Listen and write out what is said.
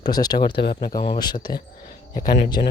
প্রসেসটা করতে হবে আপনাকে অমাবস্যাতে। একা নির্জনে।